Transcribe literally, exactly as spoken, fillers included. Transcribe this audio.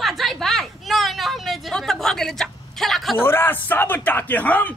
जइबै? नहीं नहीं हम नहीं जेबै। ओ त भ गेलै, जा खेला खत्म। तोरा सबटा के हम।